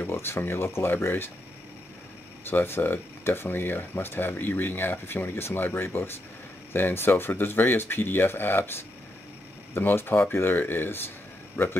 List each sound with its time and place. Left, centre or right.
0.0 s speech: left
2.4 s a man's voice: left